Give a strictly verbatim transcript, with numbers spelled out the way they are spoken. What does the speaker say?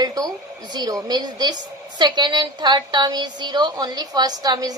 To zero, means this second and third term is zero, only first term is.